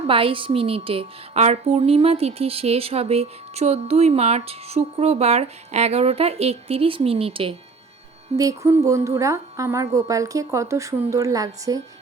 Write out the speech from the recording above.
22 মিনিটে। আর পূর্ণিমা তিথি শেষ হবে 14ই মার্চ শুক্রবার 11টা 31 মিনিটে। দেখুন বন্ধুরা, আমার গোপালকে কত সুন্দর লাগছে।